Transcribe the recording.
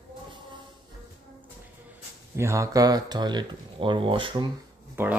यहाँ का टॉयलेट और वॉशरूम बड़ा।